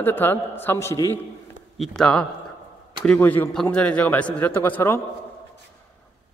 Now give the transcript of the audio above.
반듯한 사무실이 있다. 그리고 지금 방금 전에 제가 말씀드렸던 것처럼.